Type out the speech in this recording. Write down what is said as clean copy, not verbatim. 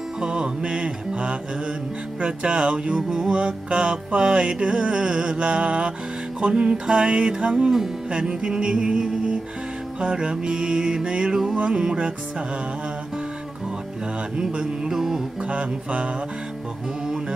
พ่อแม่พาเอิญพระเจ้าอยู่หัวกราบไหว้เด้อลาคนไทยทั้งแผ่นดินนี้ บารมีในหลวงรักษา กอดหลานเบิ่งลูกข้างฟ้าบ่หู